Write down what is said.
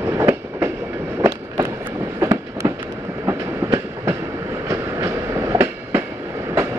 (no speech)